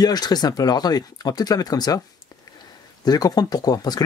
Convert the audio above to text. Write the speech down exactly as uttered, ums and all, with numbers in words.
Pliage très simple. Alors attendez, on va peut-être la mettre comme ça. Vous allez comprendre pourquoi. Parce que